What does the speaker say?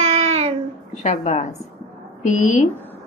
N. शाबाश। P.